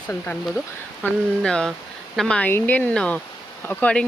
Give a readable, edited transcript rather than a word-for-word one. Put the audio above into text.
ಅಂತ ಅನ್ಬೋದು. ಒಂದು ನಮ್ಮ ಇಂಡಿಯನ್ ಅಕಾರ್ಡಿಂಗ್.